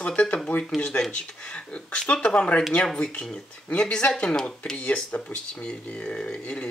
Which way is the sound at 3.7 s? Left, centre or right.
Centre.